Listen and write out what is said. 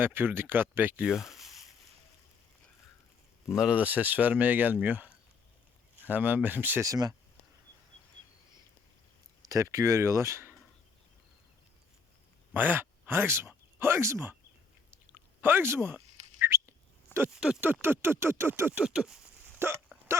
Pür dikkat bekliyor. Bunlara da ses vermeye gelmiyor. Hemen benim sesime tepki veriyorlar. Maya, hangisi mi? Hangisi mi? Hangisi mi? Tut tut tut tut tut tut tut tut tut. Ta ta.